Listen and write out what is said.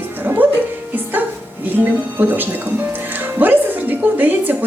Роботи і став вільним художником. Борису Сердюку вдається.